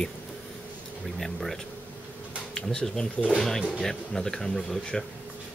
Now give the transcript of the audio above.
Remember it. And this is 149. Yep, another camera voucher.